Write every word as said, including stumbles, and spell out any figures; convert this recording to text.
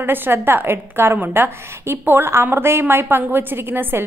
ശ്രദ്ധ എടുക്കാറുമുണ്ട്. ഇപ്പോൾ അമൃതയുമായി പങ്കുവച്ചിരിക്കുന്ന.